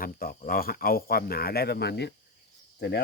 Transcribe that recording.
ทำตอกเราเอาความหนาได้ประมาณนี้ เสร็จแล้ว